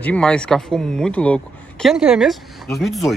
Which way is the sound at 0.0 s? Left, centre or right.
Centre.